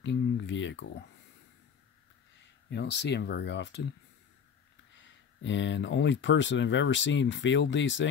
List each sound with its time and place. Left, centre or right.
0.0 s a sound: left
2.7 s speech: left
4.9 s speech: left